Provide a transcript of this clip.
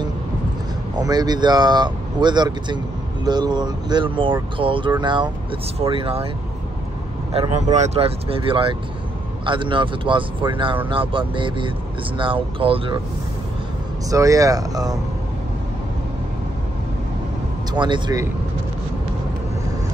Or maybe the weather getting a little more colder now. It's 49. I remember I drive it maybe like, I don't know if it was 49 or not, but maybe it is now colder. So yeah, 23.